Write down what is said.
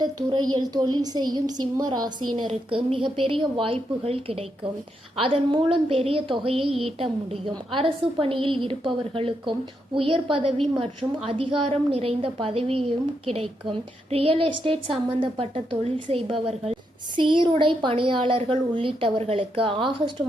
துறையில் தொழில் செய்யும் சிம்ம ராசியினருக்கு மிகப்பெரிய வாய்ப்புகள் கிடைக்கும். அதன் மூலம் பெரிய தொகையை ஈட்ட முடியும். அரசு பணியில் இருப்பவர்களுக்கும் உயர் பதவி மற்றும் அதிகாரம் நிறைந்த பதவியும் கிடைக்கும். ரியல் எஸ்டேட் சம்பந்தப்பட்ட தொழில் செய்பவர்கள், சீருடை பணியாளர்கள் உள்ளிட்டவர்களுக்கு ஆகஸ்ட்.